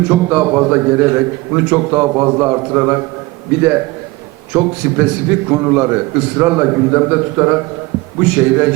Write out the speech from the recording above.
Çok daha fazla gererek, bunu çok daha fazla artırarak, bir de çok spesifik konuları ısrarla gündemde tutarak bu şehre.